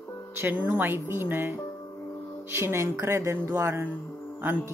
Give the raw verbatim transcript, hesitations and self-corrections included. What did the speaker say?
ce nu mai vine și ne încredem doar în antichitate.